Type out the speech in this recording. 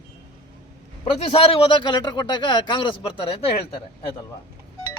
ಪ್ರತಿ ಸಾರಿ ಹೋದಾಗ ಲೆಟರ್ ಕೊಟ್ಟಾಗ ಕಾಂಗ್ರೆಸ್ ಬರ್ತಾರೆ ಅಂತ ಹೇಳ್ತಾರೆ, ಆಯ್ತಲ್ವಾ?